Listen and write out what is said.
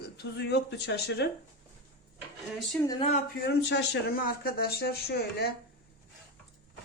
Tuzu yoktu çaşırın. Şimdi ne yapıyorum? Çaşırımı arkadaşlar şöyle.